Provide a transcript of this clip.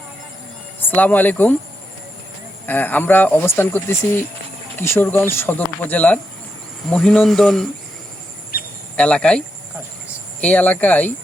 আসসালামু আলাইকুম। আমরা অবস্থান করতেছি কিশোরগঞ্জ সদর উপজেলার মহিনন্দ এলাকায়। এই এলাকায়